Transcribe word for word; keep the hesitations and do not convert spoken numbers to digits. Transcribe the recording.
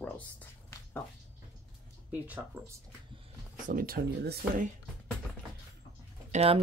Roast. Oh, beef chuck roast. So let me turn you this way. And I'm